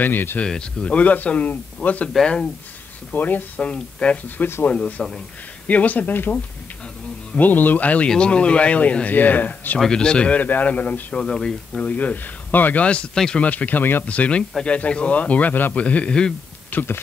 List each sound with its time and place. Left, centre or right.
0.0 s speech: left
0.4 s speech: centre
3.1 s speech: left
3.6 s speech: centre
4.4 s speech: left
4.6 s speech: left
9.8 s speech: centre
11.1 s speech: centre
11.8 s speech: left
12.8 s speech: centre
13.1 s speech: centre
13.4 s speech: left
16.7 s speech: left